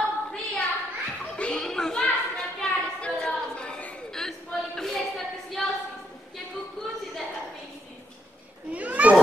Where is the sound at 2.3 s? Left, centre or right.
Centre.